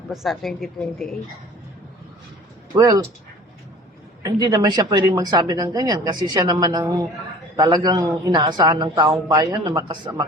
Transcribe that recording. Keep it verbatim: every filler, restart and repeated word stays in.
Sa twenty twenty-eight? Well, hindi naman siya pwedeng magsabi ng ganyan kasi siya naman ang talagang inaasahan ng taong bayan na makas-